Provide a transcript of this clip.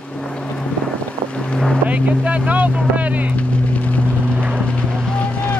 Hey, get that nozzle ready!